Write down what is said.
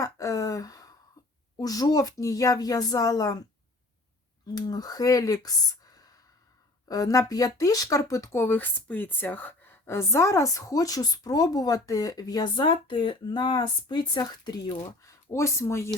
У жовтні я в'язала Хелікс на 5 шкарпеткових спицях. Зараз хочу спробувати в'язати на спицях тріо. Ось мої.